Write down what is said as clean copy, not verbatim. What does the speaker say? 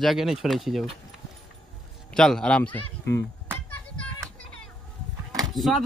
जगह नहीं छोड़ै छी जे। चल आराम से। सब।